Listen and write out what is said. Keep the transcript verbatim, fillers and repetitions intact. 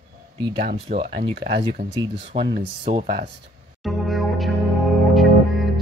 Pretty damn slow, and you as you can see, this one is so fast.